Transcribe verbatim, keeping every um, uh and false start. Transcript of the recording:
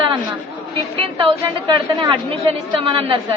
అన్న fifteen thousand కడితేనే admission ఇస్తామని అన్నారు సార్.